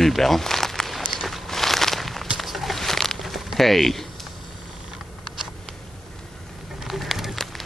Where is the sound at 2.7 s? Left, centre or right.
Centre.